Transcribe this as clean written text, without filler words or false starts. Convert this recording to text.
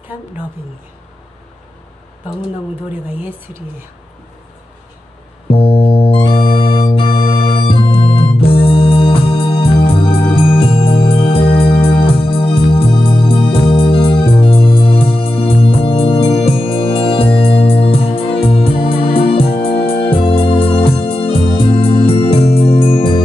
Loving You. 너무너무 노래가 예술이에요.